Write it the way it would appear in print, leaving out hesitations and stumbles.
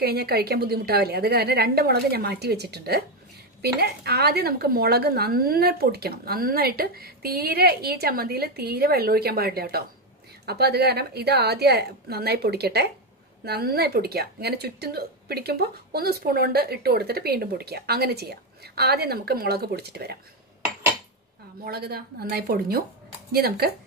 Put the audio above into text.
കഴിഞ്ഞാൽ കഴിക്കാൻ ബുദ്ധിമുട്ടാവില്ലേ, അത് കാരണം 2 മുളക് ഞാൻ മാറ്റി വെച്ചിട്ടുണ്ട്. പിന്നെ ആദ്യം നമുക്ക് മുളക് നന്നായി പൊടിക്കണം. നന്നായിട്ട് തീരെ ഈ ചമ്മന്തിയിൽ തീരെ വെള്ളമൊഴിക്കാൻ പാടില്ല കേട്ടോ. അപ്പോൾ അത് കാരണം ഇത് ആദ്യം നന്നായി പൊടിക്കട്ടെ. നന്നായി പൊടിക്കുക. ഇങ്ങനെ ചുറ്റും പിടിക്കുമ്പോൾ ഒന്ന് സ്പൂൺ കൊണ്ട് ഇട്ട് കൊടുത്തിട്ട് വീണ്ടും പൊടിക്കുക, അങ്ങനെ ചെയ്യാം. ആദ്യം നമുക്ക് മുളക് പൊടിച്ചിട്ട് വരാം. മുളക് ദാ നന്നായി പൊടിഞ്ഞു. ഇനി നമുക്ക്